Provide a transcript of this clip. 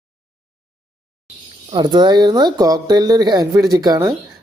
അടുത്തതായി വരുന്നത് കോക്ടെയിലിന്റെ ഒരു ഹാൻഡ് ഫീഡ് ചിക്കാണ്.